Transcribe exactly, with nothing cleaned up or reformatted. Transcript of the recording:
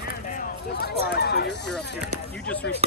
Six five. So you're you're up here. You just reached.